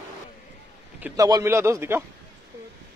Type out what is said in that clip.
कितना बॉल मिला दोस्त, दिखा।